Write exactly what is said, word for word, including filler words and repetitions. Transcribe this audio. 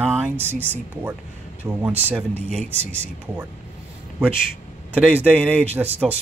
C C port to a one seventy-eight C C port, which today's day and age, that's still